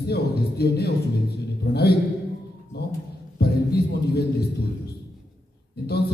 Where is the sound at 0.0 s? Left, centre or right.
Left.